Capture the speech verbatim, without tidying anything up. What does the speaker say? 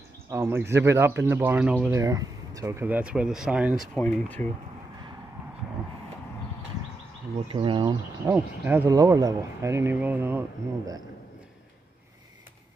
Um, exhibit up in the barn over there. So, 'cause that's where the sign is pointing to. So, look around. Oh, it has a lower level. I didn't even know, know that.